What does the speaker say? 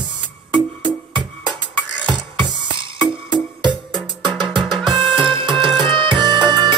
(no speech)